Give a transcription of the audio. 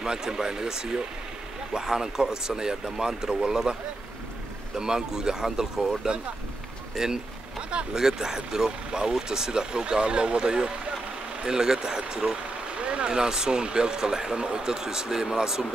Dhammaanteen baa inaga siiyo. Waxaanan ka codsanayaa dhammaan darawallada, dhammaan guud ahaan dalka oo dhan, in laga taxadiro baabuurta sida xooggaa loo wadayo, in laga taxadiro inaan suun beeltka la xidhan oo dadku isleeyahay malaa suun.